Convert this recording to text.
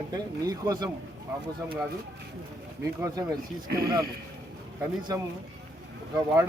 అంటే మీకోసం, మా కోసం కాదు, మీకోసమే సీసీ కెమెరాలు కనీసం ఒక వార్డు.